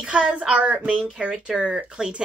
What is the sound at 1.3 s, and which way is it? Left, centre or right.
Speech, centre.